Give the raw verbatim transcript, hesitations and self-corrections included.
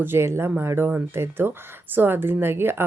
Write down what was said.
ಪೂಜೆ ಎಲ್ಲ ಮಾಡೋ ಅಂಥದ್ದು. ಸೊ ಅದರಿಂದಾಗಿ.